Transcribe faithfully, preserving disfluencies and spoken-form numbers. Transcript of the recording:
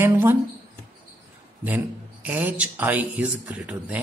One, then H I is greater than.